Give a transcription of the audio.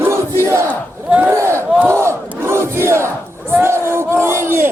Революція! Революція! Слава Україні!